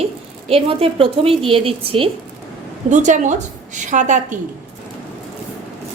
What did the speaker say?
এর মধ্যে প্রথমেই দিয়ে দিচ্ছি 2 চামচ সাদা তিল।